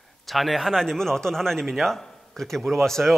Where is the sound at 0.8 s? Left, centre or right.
Centre.